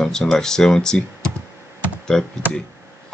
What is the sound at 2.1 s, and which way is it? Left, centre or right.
Speech, centre.